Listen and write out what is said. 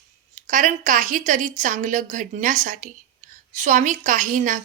कारण काहीतरी चांगलं घडण्यासाठी स्वामी काही ना.